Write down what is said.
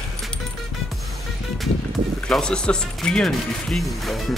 Für Klaus ist das Spielen wie Fliegen, glaube ich.